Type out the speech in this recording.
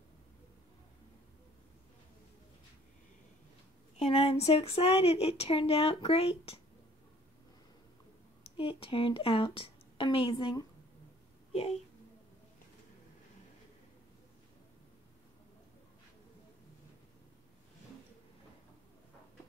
And I'm so excited. It turned out great. It turned out amazing. Yay.